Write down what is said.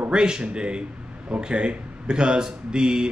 Expiration day, okay, because the